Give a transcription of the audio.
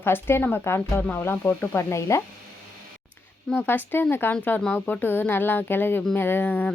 ஃபஸ்ட்டே நம்ம கார்ன்ஃப்ளவர் மாவுலாம் போட்டு பண்ணையில் நம்ம ஃபஸ்ட்டே அந்த கார்ன்ஃப்ளவர் மாவு போட்டு நல்லா கிளறி.